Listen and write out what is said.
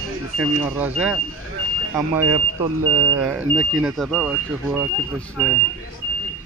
الكاميون راجع، اما يهبطوا الماكينة دابا وتشوفوها كيفاش.